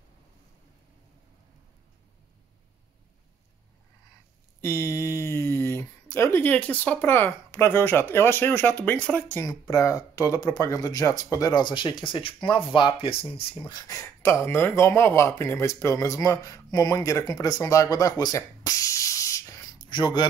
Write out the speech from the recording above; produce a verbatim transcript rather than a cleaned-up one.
E eu liguei aqui só pra, pra ver o jato. Eu achei o jato bem fraquinho pra toda a propaganda de jatos poderosos. Achei que ia ser tipo uma V A P assim em cima. Tá, não igual uma V A P, né? Mas pelo menos uma, uma mangueira com pressão da água da rua, assim, ó, jogando.